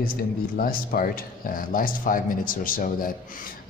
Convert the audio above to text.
In the last part, last 5 minutes or so, that